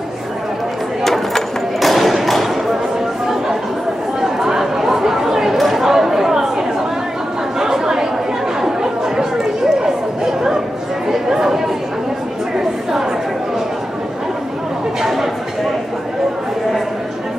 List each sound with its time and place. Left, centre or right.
1.0 s a sound: centre
4.2 s chatter: centre
7.5 s chatter: centre